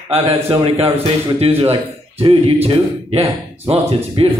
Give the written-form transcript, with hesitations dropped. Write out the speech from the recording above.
I've had so many conversations with dudes that are like, dude, you too? Yeah, small tits are beautiful.